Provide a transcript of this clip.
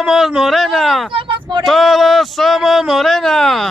Somos Morena. Todos somos Morena.